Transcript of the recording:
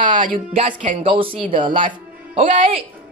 You guys can go see the live. Okay.